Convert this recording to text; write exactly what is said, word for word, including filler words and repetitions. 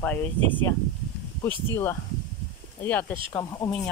Здесь я пустила рядышком у меня.